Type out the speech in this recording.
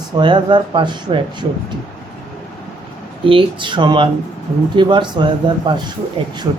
6561। X সমান root over 6561।